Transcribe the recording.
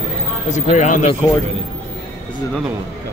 There's a Greyhound Accord. This is another one.